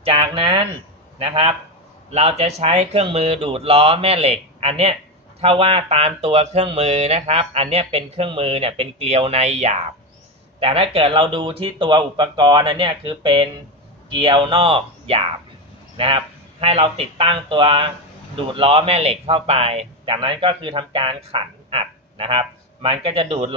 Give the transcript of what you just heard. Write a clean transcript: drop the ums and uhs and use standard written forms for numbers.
จากนั้นนะครับ เราจะใช้เครื่องมือดูดล้อแม่เหล็ก อันเนี้ยถ้าว่าตามตัวเครื่องมือนะครับ อันเนี้ยเป็นเครื่องมือเนี่ยเป็นเกลียวในหยาบ แต่ถ้าเกิดเราดูที่ตัวอุปกรณ์อันเนี้ยคือเป็นเกลียวนอกหยาบ นะครับ ให้เราติดตั้งตัว ดูดล้อแม่เหล็กเข้าไป จากนั้นก็คือทำการขันอัดนะครับ มันก็จะดูด